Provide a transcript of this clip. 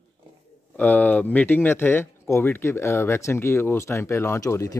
Meeting में थे, Covid की वैक्सीन की उस टाइम पे लॉन्च हो रही थी।